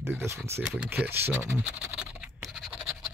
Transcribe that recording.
Do this one, see if we can catch something.